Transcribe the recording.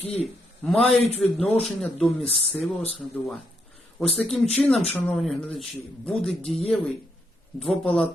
Які мають відношення до місцевого самоврядування. Ось таким чином, шановні глядачі, буде дієвий двопалатний.